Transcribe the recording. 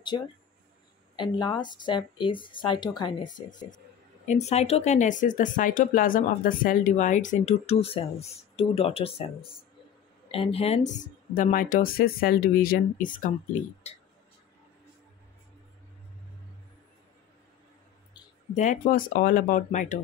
And last step is cytokinesis. In cytokinesis, the cytoplasm of the cell divides into two cells, two daughter cells, and hence the mitosis cell division is complete. That was all about mitosis.